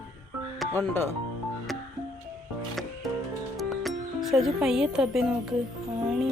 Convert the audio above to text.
ഉണ്ടോ? സജു പയ്യെ തപ്പി നോക്ക്. ആണി.